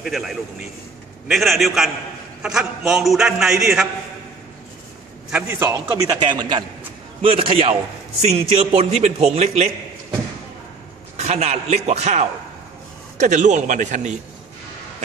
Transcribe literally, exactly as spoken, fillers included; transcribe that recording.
ก็จะไหลลงตรงนี้ ในขณะเดียวกัน ถ้าท่านมองดูด้านในนี่ครับ ชั้นที่สองก็มีตะแกรงเหมือนกัน เมื่อเขย่าสิ่งเจือปนที่เป็นผงเล็กๆ ขนาดเล็กกว่าข้าว ก็จะล่วงลงมาในชั้นนี้